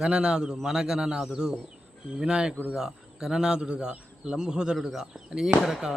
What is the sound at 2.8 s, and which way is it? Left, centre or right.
Speech, centre.